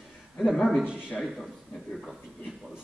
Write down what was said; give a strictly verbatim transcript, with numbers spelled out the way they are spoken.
Ale mamy dzisiaj, to nie tylko przecież w Polsce,